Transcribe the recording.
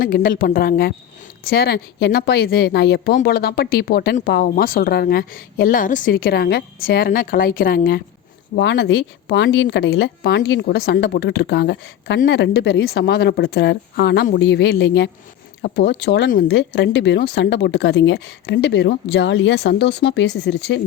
கிண்டல் பண்ணுறாங்க. சேரன், என்னப்பா இது, நான் எப்பவும் போல தான்ப்பா டீ போட்டேன்னு பாவமாக சொல்கிறாருங்க. எல்லாரும் சிரிக்கிறாங்க. சேரனை கலாய்க்கிறாங்க. வானதி பாண்டியன் கடையில் பாண்டியன் கூட சண்டை போட்டுக்கிட்டு இருக்காங்க. கண்ணை ரெண்டு பேரையும் சமாதானப்படுத்துகிறார். ஆனால் முடியவே இல்லைங்க. அப்போது சோழன் வந்து ரெண்டு பேரும் சண்டை போட்டுக்காதீங்க, ரெண்டு பேரும் ஜாலியாக சந்தோஷமாக பேசி சிரித்து.